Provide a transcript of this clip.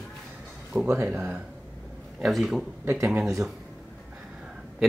Cũng có thể là LG cũng đếch thèm nghe người dùng.